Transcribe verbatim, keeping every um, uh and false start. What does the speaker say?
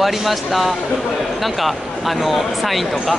わりました。なんかあのサインとか。